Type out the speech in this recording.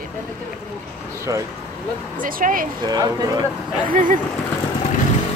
Straight. Is it straight? Yeah, all the way.